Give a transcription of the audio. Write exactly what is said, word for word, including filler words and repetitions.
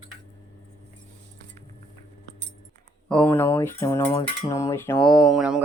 ওং নমো বিষ্ণু নমো বিষ্ণু নমো বিষ্ণু ওং নমো।